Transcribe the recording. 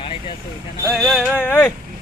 এই এই এই এই।